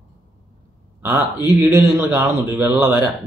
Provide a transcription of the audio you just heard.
ഈ വീഡിയോയിൽ നിങ്ങൾ കാണുന്നുണ്ട് ഒരു വെള്ള വര.